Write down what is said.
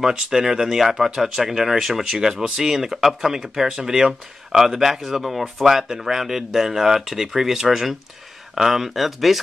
Much thinner than the iPod Touch second generation, which you guys will see in the upcoming comparison video. The back is a little bit more flat than rounded than to the previous version. And that's basically